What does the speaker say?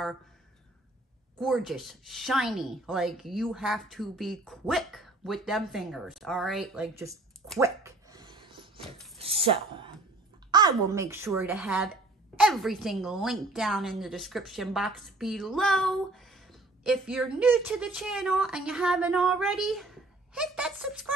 Gorgeous, shiny. Like, you have to be quick with them fingers, all right? Like, just quick. So, I will make sure to have everything linked down in the description box below. If you're new to the channel and you haven't already, hit that subscribe.